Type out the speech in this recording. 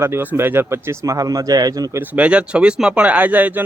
દિવસ 2025માં હાલમાં જે આયોજન કર્યું છે, 2026માં પણ આ જ આયોજન.